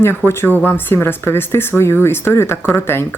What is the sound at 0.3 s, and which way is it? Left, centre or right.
Speech, left.